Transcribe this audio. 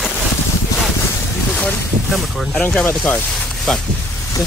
You recording? I'm recording. I don't care about the cars. Fine.